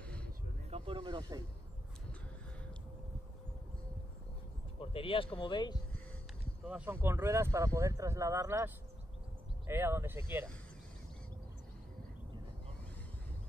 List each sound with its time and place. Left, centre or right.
0.0 s a sound: centre
0.7 s snake: right
4.7 s speech: left
6.6 s speech: centre